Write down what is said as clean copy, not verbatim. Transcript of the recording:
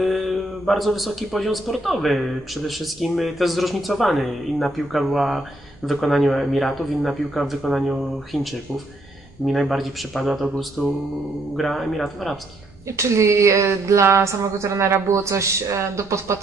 Bardzo wysoki poziom sportowy, przede wszystkim też zróżnicowany. Inna piłka była w wykonaniu Emiratów, inna piłka w wykonaniu Chińczyków. Mi najbardziej przypadła do gustu gra Emiratów Arabskich. Czyli dla samego trenera było coś do podpatrzenia.